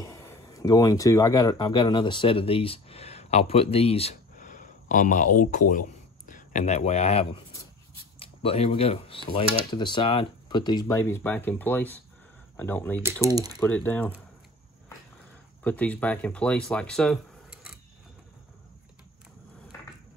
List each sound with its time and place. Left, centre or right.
0.0 s speech: centre
13.0 s speech: centre
13.6 s speech: centre
15.6 s speech: centre